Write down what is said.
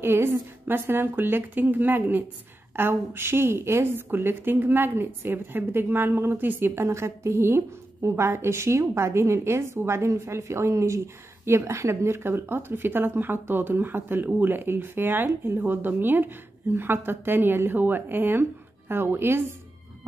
Is مثلا collecting magnets أو she is collecting magnets، هي بتحب تجمع المغناطيس. يبقى أنا خدت he وبعد she وبعدين ال is وبعدين الفعل في ing. يبقى إحنا بنركب القطر في ثلاث محطات: المحطة الأولى الفاعل اللي هو الضمير، المحطة الثانية اللي هو am أو is.